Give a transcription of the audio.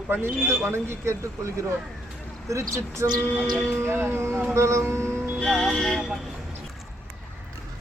பணிந்து வணங்கி கேட்டுக்கொள்கிறோம். திருச்சிற்றம்பலம்.